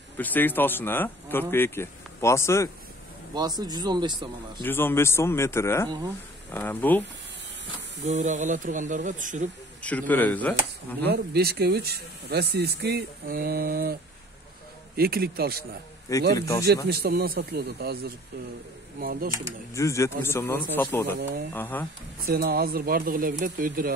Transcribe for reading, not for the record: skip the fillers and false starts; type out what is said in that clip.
1,8 толщина, 4гө 2. Баасы? Баасы 115 сом алар. 115 сом метр, э? Бул? Көбүрөөк ала тургандарга түшүрүп. Түшүрүп беребиз, э? Булар 5ке 3, российский, экилик толщина. Булар 170 сомдон сатылып атат азыркы маалда ошондой. 170 сомдон сатылып атат. Цена азыр баардыгы эле билет, өйдөрөөк.